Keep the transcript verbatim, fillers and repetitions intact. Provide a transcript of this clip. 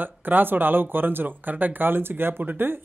கிராஸோட அளவு குறைஞ்சிரும். கரெக்டாக கால் இன்ச்சு கேப் விட்டுட்டு.